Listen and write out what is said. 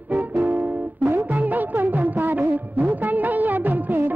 என் கண்ணை கொஞ்சம் பாரு, உன் கண்ணை அதில் சேரு.